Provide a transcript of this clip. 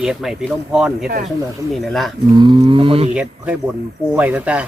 เฮ็ดใหม่พี่ลมพรเฮ็ดแต่ซุมนั้นซุมนี้นี่ล่ะ อืม แล้วพอดีเฮ็ดเคยบ่นปูไว้ตั้งแต่